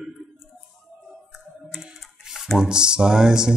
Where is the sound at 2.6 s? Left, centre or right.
Centre.